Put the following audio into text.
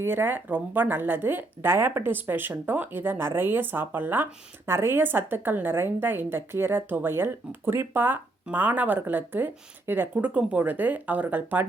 கீரை ரொம்ப நல்லது. டயாபெட்டிஸ் பேஷண்ட்டும் இதை நிறைய சாப்பிட்லாம். நிறைய சத்துக்கள் நிறைந்த இந்த கீரை துவையல் குறிப்பாக மாணவர்களுக்கு இதை கொடுக்கும் பொழுது அவர்கள்.